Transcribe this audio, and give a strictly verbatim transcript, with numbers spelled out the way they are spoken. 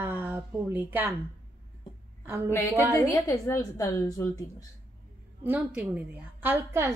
Publicant. Amb la No, jo aquest diria que és dels, dels últims. No en tinc ni idea. El cas.